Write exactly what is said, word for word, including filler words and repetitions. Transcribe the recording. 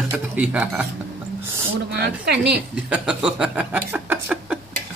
Ya. Oh, nak makan ni.